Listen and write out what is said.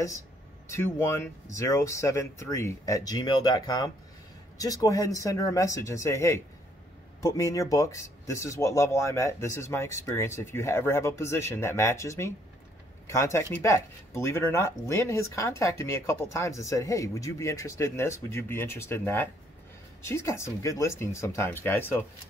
21073@gmail.com. Just go ahead and send her a message and say, hey, put me in your books. This is what level I'm at. This is my experience. If you ever have a position that matches me, contact me back. Believe it or not, Lynn has contacted me a couple times and said, hey, would you be interested in this? Would you be interested in that? She's got some good listings sometimes, guys. So